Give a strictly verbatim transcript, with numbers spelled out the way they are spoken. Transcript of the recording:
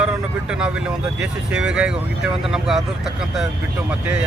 ಅವರನ್ನು ಬಿಟ್ಟು ನಾವಿಲ್ಲಿ ಒಂದು ದೇಶ ಸೇವೆಗಾಗಿ ಹೋಗಿದ್ದೇವೆ ಅಂದ್ರೆ ನಮ್ಗೆ ಅದ್ರ ತಕ್ಕಂತ ಬಿಟ್ಟು ಮತ್ತೆ.